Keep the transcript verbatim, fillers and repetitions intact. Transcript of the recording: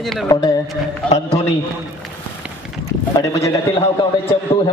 ओंडे अंथोनी अड़े मुझे गति लहाव का ओंडे चमटू।